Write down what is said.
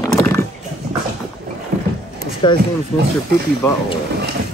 This guy's name's Mr. Poopybutthole.